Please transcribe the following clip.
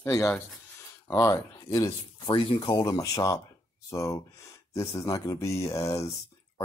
Hey guys, all right, it is freezing cold in my shop, so this is not going to be as